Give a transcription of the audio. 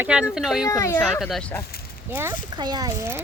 Kendisine oyun kurmuş arkadaşlar. Ya kayayı.